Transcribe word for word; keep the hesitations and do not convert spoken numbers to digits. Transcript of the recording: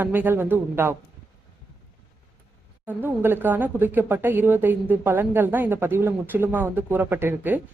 நன்மைகள் வந்து உண்டாகும். வந்து உங்களுக்கான குறிக்கப்பட்ட இருபத்தைந்து பலன்கள் தான் இந்த பதிவில் முற்றிலுமா வந்து கூறப்பட்டிருக்கு.